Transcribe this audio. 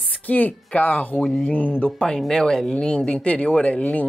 Que carro lindo, o painel é lindo, interior é lindo,